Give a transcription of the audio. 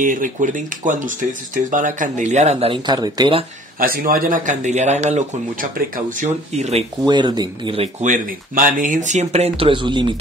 Recuerden que cuando ustedes van a candelear, andar en carretera, así no vayan a candelear, háganlo con mucha precaución y recuerden, manejen siempre dentro de sus límites.